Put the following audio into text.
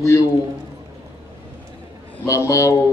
Tɔgbuiwo, mamawo.